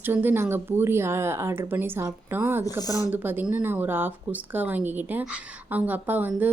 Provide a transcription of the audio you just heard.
First வந்து நாங்கள் puri order பண்ணி சாப்பிட்டோம். அதுக்கப்புறம் வந்து பார்த்திங்கன்னா நான் ஒரு ஆஃப் குஸ்கா வாங்கிக்கிட்டேன். அவங்க அப்பா வந்து.